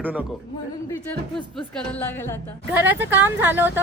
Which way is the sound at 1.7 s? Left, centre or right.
Centre.